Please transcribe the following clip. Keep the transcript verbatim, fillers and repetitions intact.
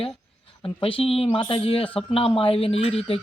અને પછી માતાજીએ સપનામાં આવીને એ રીતે.